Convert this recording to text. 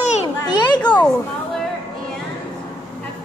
Diego. Smaller and have